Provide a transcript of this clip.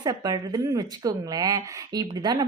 ஆசைப்படுறதுன்னு வச்சுக்கோங்களேன். இப்படி தான்.